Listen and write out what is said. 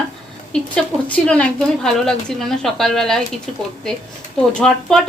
ইচ্ছা করছিল না, একদমই ভালো লাগছিল না সকালবেলায় কিছু করতে। তো ঝটপট।